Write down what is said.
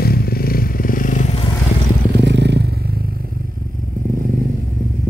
(no speech)